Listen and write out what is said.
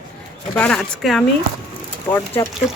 এবার আজকে আমি পর্যাপ্ত।